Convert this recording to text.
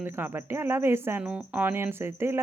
కాబట్టి అలా వేసాను. ఆనియన్స్ అయితే ఇలా.